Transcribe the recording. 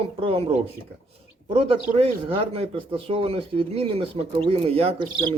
Про амроксика. Порода курей з гарною пристосованістю, відмінними смаковими якостями.